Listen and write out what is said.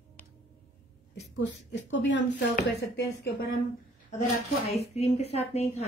इसको भी हम सर्व कर सकते हैं। इसके ऊपर हम, अगर आपको आइसक्रीम के साथ नहीं खाना।